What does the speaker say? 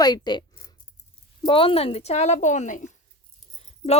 వైటే. బాగుందండి, చాలా బాగున్నాయి.